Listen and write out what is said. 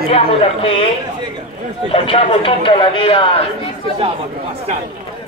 Andiamo da qui, facciamo tutta la via.